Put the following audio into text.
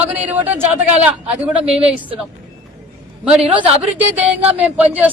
తాగునీరు ఇవ్వటం చేతకాల, అది కూడా మేమే ఇస్తున్నాం. మరి ఈరోజు అభివృద్ధి ధ్యేయంగా మేము పనిచేస్తున్నాం.